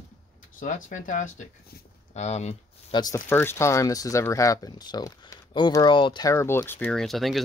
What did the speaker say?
So that's fantastic. That's the first time this has ever happened. So overall, terrible experience. I think his